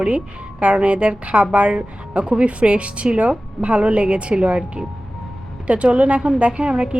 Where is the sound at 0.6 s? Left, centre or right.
Right.